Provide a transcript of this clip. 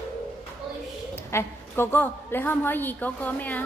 哥哥，你可唔可以嗰個咩啊？